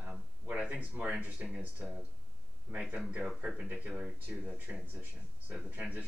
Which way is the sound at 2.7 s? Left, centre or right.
Right.